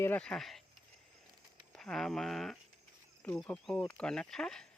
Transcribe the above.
ละค่ะ พามา ดูข้าวโพดก่อนนะคะ